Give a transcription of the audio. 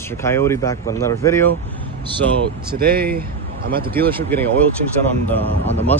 Mr. Coyote back with another video. So today I'm at the dealership getting an oil change done on the Mustang.